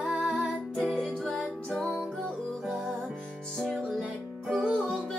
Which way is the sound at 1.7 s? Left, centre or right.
Centre.